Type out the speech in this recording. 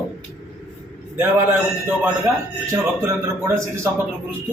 దేవాలయ వృద్ధితో పాటుగా వచ్చిన భక్తులందరూ కూడా సిరి సంపదలు కురుస్తూ.